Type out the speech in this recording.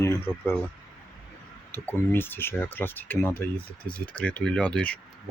Робили в такому місці, що якраз тільки треба їздити з відкритою лядою, щоб.